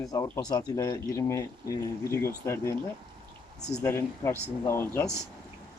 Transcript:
Avrupa saatiyle 21'i gösterdiğinde sizlerin karşısında olacağız.